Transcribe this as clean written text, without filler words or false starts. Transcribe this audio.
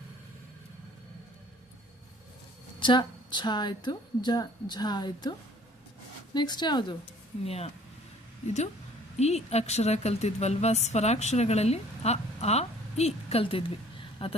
ಚ ಛ ಆಯಿತು, ಜ ಝ ಆಯಿತು. ನೆಕ್ಸ್ಟ್ ಯಾವುದು? ನ್ಯ. ಇದು ಈ ಅಕ್ಷರ ಕಲ್ತಿದ್ವಲ್ವಾ? ಸ್ವರಾಕ್ಷರಗಳಲ್ಲಿ ಅ, ಆ, ಇ ಕಲ್ತಿದ್ವಿ. ಆ.